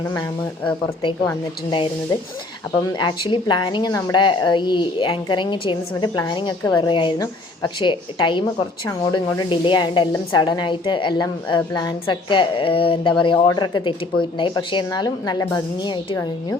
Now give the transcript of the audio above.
മാം പുറത്തേക്ക് വന്നിട്ടുണ്ടായിരുന്നത്. അപ്പം ആക്ച്വലി പ്ലാനിങ് നമ്മുടെ ഈ ആങ്കറിങ് ചെയ്യുന്ന സമയത്ത് പ്ലാനിങ് ഒക്കെ വേറെ ആയിരുന്നു. പക്ഷേ ടൈം കുറച്ച് അങ്ങോട്ടും ഇങ്ങോട്ടും ഡിലേ ആയതുകൊണ്ട് എല്ലാം സഡനായിട്ട് എല്ലാം പ്ലാൻസൊക്കെ എന്താ പറയുക, ഓർഡറൊക്കെ തെറ്റിപ്പോയിട്ടുണ്ടായി. പക്ഷേ എന്നാലും നല്ല ഭംഗിയായിട്ട് കഴിഞ്ഞു.